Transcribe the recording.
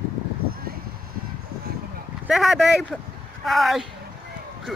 Say hi, babe. Hi.